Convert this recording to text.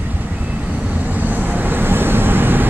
(no speech)